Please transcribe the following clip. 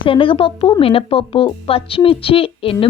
శనగపప్పు, మినపప్పు, పచ్చిమిర్చి, ఎండు.